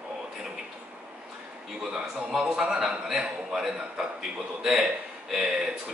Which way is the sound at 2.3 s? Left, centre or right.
Centre.